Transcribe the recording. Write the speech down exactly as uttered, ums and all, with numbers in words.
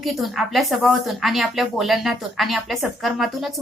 आपल्या स्वभावातून आणि आपल्या बोलण्यातून आणि आपल्या सत्कर्मातूनच.